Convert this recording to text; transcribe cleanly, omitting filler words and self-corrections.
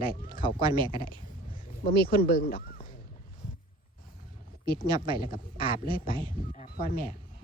ได้ เข้าก่อนแม่ก็ได้ บ่มีคนเบิ่งดอก ปิดงับไว้แล้วก็อาบเลยไป อาบก่อนแม่